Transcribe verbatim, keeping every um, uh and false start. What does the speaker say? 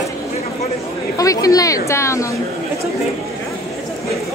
Or we can lay it down on. It's okay. It's okay.